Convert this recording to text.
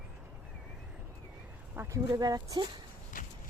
পাখি উড়ে বেড়াচ্ছে।